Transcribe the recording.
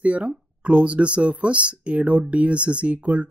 Theorem, closed surface A dot ds is equal